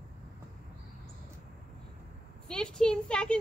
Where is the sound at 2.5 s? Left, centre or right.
Centre.